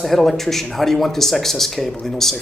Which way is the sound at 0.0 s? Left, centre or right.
Centre.